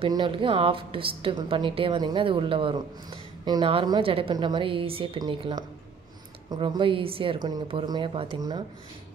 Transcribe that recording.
பின்னலுக்கு of twist பண்ணிகிட்டே வந்தீங்கன்னா அது உள்ளே வரும். நீங்கள் நார்மலாக ஜடை பண்ணுற மாதிரி ஈஸியாக பின்னிக்கலாம். ரொம்ப ஈஸியாக இருக்கும். நீங்கள் பொறுமையாக பார்த்தீங்கன்னா.